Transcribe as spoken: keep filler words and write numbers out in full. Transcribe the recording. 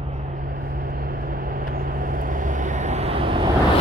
(no speech)